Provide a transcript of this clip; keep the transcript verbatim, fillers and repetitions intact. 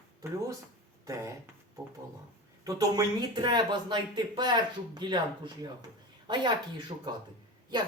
Плюс Т пополам. Тобто мені треба знайти першу ділянку шляху. А як її шукати? Як